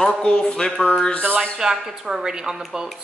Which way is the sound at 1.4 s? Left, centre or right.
Centre.